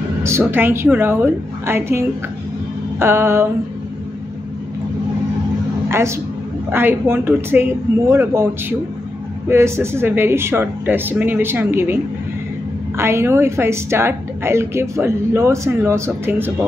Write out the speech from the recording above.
So thank you, Rahul. I think as I want to say more about you, because this is a very short testimony which I'm giving. I know if I start, I'll give a lots and lots of things about.